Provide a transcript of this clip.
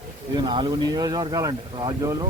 ఇది 4 నియోజకవర్గాలండి: రాజోలు,